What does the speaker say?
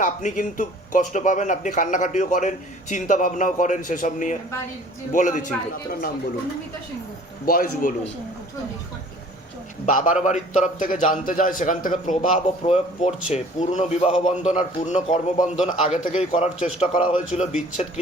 আপনি কিন্তু কষ্ট পাবেন, আপনি কান্নাকাটিও করেন, চিন্তা ভাবনাও করেন সেসব নিয়ে। বলে দিচ্ছি। আপনার নাম বলুন। অনুমিতা সেনগুপ্ত। বয়স বলুন। 40। বাবার বাড়ির তরফ থেকে জানতে যায়, সেখান থেকে প্রভাব ও প্রয়োগ পড়ছে। পূর্ণ বিবাহ বন্ধন আর পূর্ণ কর্মবন্ধন আগে থেকেই করার চেষ্টা করা হয়েছিল, বিচ্ছেদ।